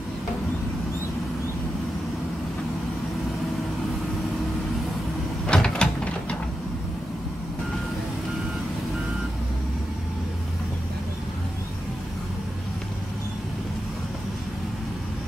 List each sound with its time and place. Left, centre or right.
5.5 s mechanisms: centre